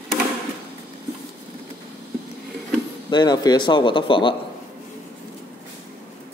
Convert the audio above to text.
Đây là phía sau của tác phẩm ạ.